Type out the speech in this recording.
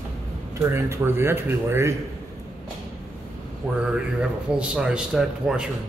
Turning toward the entryway, where you have a full-size stacked washer and